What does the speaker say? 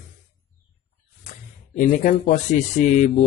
Ini kan posisi